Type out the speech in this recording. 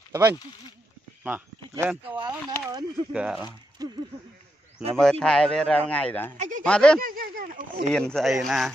ទៅវិញមកលឿន ស្គាល់ណាអូន ស្គាល់នៅមើលថែវារាល់ថ្ងៃដែរមកលឿនអៀនស្អីណា។